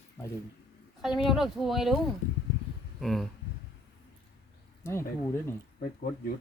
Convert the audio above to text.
หมายถึง เขาจะไม่ยกเลิกทูไงลุง อืม ไม่ทูด้วยนี่ ไปกดหยุด